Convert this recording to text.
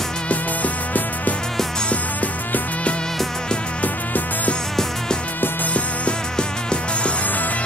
(no speech)